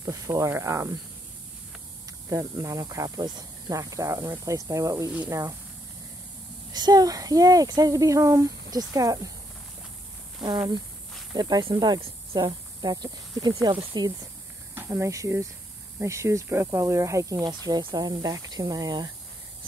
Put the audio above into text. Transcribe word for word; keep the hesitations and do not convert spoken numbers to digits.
Before um, the monocrop was knocked out and replaced by what we eat now. So, yay, excited to be home. Just got um, bit by some bugs. So, back to, you can see all the seeds on my shoes. My shoes broke while we were hiking yesterday, so I'm back to my uh,